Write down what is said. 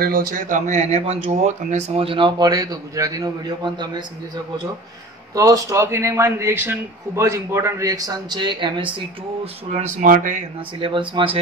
કરેલો છે, તમે એને પણ જુઓ, તમને સમજ ન પડે તો ગુજરાતીનો વિડીયો પણ તમે સમજી શકો છો. તો સ્ટોક ઇનેમાઇન રિએક્શન ખૂબ જ ઇમ્પોર્ટન્ટ રિએક્શન છે MSc 2 students માટે, એમના સિલેબસમાં છે.